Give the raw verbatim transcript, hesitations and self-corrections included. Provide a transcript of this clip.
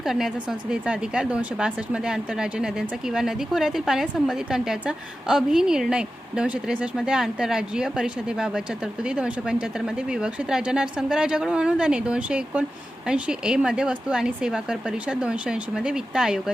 करण्याचा संसदेचा अधिकार, दोनशे बासष्टमध्ये आंतरराज्य नद्यांचा किंवा नदी खोऱ्यातील पाण्यासंबंधित तंट्याचा अभिनिर्णय, दोनशे त्रेसष्टमध्ये आंतरराज्यीय परिषदेबाबतच्या तरतुदी, दोनशे पंच्याहत्तरमध्ये विवक्षित राज्यांना संघराज्याकडून अनुदाने, दोनशे एकोणऐंशी एमध्ये वस्तू आणि सेवा कर परिषद, दोनशे ऐंशीमध्ये वित्त आयोग.